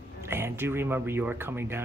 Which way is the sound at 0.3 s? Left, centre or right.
Centre.